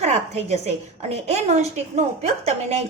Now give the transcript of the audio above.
ખરાબ થઈ જશે અને એ નોનસ્ટિકનો ઉપયોગ તમે નહીં.